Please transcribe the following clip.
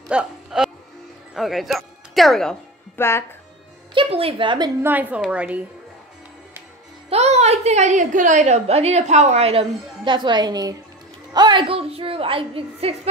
Okay, so there we go. Back. Can't believe it. I'm in ninth already. Oh, I think I need a good item. I need a power item. That's what I need. Alright, Golden Shroom. I expect.